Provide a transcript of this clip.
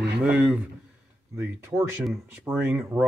Remove the torsion spring.